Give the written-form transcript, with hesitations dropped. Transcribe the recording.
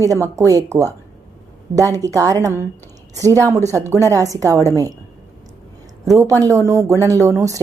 మీద మక్కువ ఎక్కువ. దానికి కారణం శ్రీరాముడు సద్గుణరాశి కావడమే. రూపంలోనూ గుణంలోనూ.